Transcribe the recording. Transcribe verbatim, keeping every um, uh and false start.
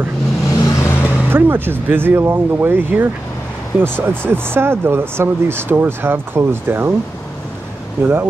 Pretty much is busy along the way here. You know, it's, it's sad though that some of these stores have closed down. You know, that